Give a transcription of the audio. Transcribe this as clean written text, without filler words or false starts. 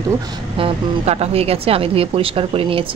কাটা হয়ে গেছে, আমি ধুয়ে পরিষ্কার করে নিয়েছি।